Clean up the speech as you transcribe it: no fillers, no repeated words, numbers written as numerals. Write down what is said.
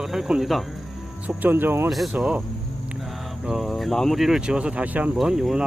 할 겁니다. 속전정을 해서 마무리를 지어서 다시 한번 요.